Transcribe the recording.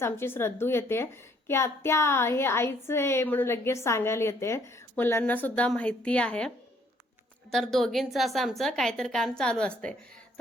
आमची श्रद्धू येते की आत्या हे आईचं आहे म्हणून लगेच सांगायला येते. मुलांना सुद्धा माहिती आहे. तर दोघींचं असं आमचं काहीतरी काम चालू असते.